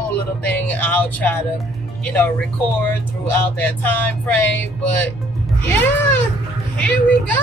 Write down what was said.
Little thing I'll try to, you know, record throughout that time frame. But yeah, here we go.